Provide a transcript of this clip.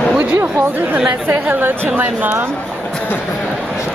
Would you hold it and I say hello to my mom?